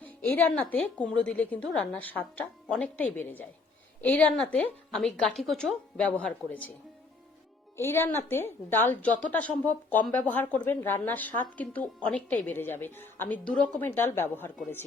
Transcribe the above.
এই রান্নাতে কুমড়ো দিলে কিন্তু রান্নার স্বাদটা অনেকটাই বেড়ে যায়। এই রান্নাতে আমি গাঠি কচু ব্যবহার করেছি। এই রান্নাতে ডাল যতটা সম্ভব কম ব্যবহার করবেন, রান্নার স্বাদ কিন্তু অনেকটাই বেড়ে যাবে। আমি দু রকমের ডাল ব্যবহার করেছি।